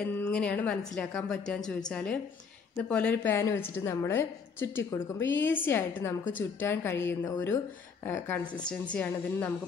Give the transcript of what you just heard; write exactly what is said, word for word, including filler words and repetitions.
എങ്ങനെയാണ് മനസ്സിലാക്കാൻ പറ്റുകയെന്ന് ചോദിച്ചാൽ, ഇതുപോലെ ഒരു പാൻ വെച്ചിട്ട് നമ്മൾ ചുറ്റി കൊടുക്കുമ്പോൾ ഈസി ആയിട്ട് നമുക്ക് ചുറ്റാൻ കഴിയുന്ന ഒരു കൺസിസ്റ്റൻസിയാണ് ഇതിന് നമുക്ക്.